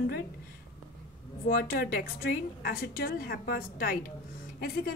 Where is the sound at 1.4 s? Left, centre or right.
Left.